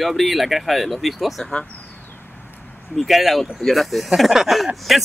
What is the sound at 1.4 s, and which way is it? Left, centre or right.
Speech, centre.